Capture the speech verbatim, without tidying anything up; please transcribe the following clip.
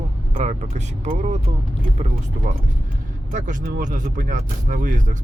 Правий показчик повороту і перелаштувались. Також не можна зупинятись на виїздах.